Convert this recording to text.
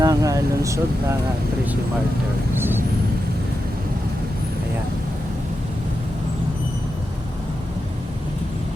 Ng lungsod ng Trece Martires. Ayan.